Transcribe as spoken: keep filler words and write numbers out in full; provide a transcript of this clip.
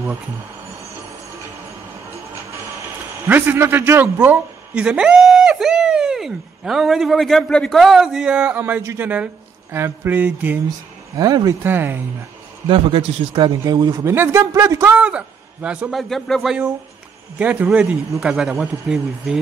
Working. This is not a joke, bro. It's amazing! I'm ready for the gameplay because here on my YouTube channel, I play games every time. Don't forget to subscribe and get ready for the next gameplay because there's so much gameplay for you. Get ready. Look at that. I want to play with this.